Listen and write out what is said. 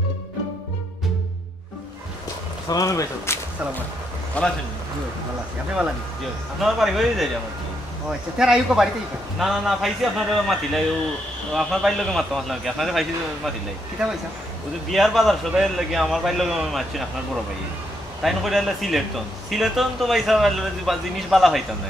সালাম আলাইকুম ভাই সাহেব। সালাম আলাইকুম। ভালা আছইন? জি, ভালা আছি। আপনি ভালা নি? জি। আপনার বাড়ি বাড়ি যাই আমার কি? ও আচ্ছা, তে আইউক্কা বাড়িত আইউক্কা। না, না, না, পাইছি আপনারে মাতিলাই, ও আপনার ভাইর লগে মাততাম আছলাম কি, আপনারে পাইছি মাতিলাই। কিতা ভাইসাব? ওই যে বিয়ার বাজার সদাইর লাগি আমার ভাইর লগে মাতছইন আপনার বড় ভাই। তাইন কইরা সিলেট তন। সিলেট তন তো ভাইসাব জিনিস বালা পাইতাম না।